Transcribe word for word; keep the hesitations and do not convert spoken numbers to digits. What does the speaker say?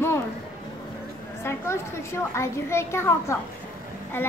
Monde. Sa construction a duré quarante ans. Elle